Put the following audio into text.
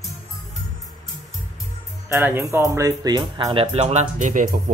Đây là những con ly tuyển hàng đẹp long lanh để về phục vụ.